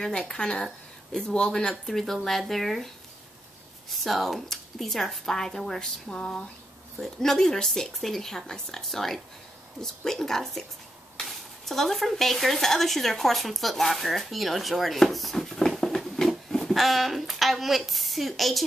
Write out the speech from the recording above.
That kind of is woven up through the leather. So these are 5. I wear a small foot. No, these are 6. They didn't have my size, so I just went and got a 6. So those are from Baker's. The other shoes are, of course, from Foot Locker. You know, Jordans. I went to H.